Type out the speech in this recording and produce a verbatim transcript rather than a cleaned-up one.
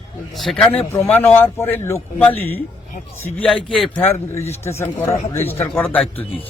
সেখানে প্রমাণ হওয়ার পরে লোকপালই সিবিআই কে এফআইআর রেজিস্ট্রেশন করা রেজিস্টার করার দায়িত্ব দিয়েছে।